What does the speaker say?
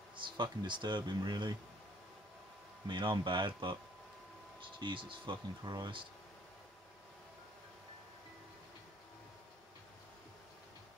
It's fucking disturbing, really. I mean, I'm bad, but Jesus fucking Christ.